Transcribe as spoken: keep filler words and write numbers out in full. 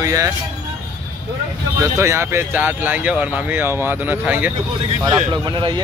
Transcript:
हुई है। दोस्तों यहाँ पे चाट लाएंगे और मामी और वहाँ दोनों खाएंगे और आप लोग बने रहिए।